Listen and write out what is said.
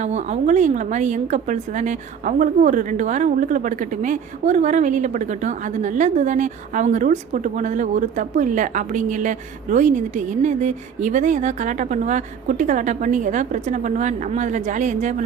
அவங்களும் எங்களை மாதிரி யங் கப்பல்ஸ் தானே, அவங்களுக்கும் ஒரு 2 வாரம் உள்ளுக்குள்ள படுக்கட்டுமே, ஒரு வாரம் வெளியில் படுக்கட்டும், அது நல்லது தானே, அவங்க ரூல்ஸ் போட்டு போனதில் ஒரு தப்பும் இல்லை அப்படிங்கல. ரோஹிணி வந்துட்டு என்ன இது, இவ தான் ஏதாவது கலாட்டா பண்ணுவா, குட்டி கலாட்டா பண்ணி ஏதாவது பிரச்சனை பண்ணுவா, நம்ம அதில் ஜாலியாக என்ஜாய் பண்ண.